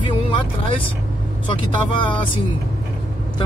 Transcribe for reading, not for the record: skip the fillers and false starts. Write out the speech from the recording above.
Um lá atrás, só que tava assim,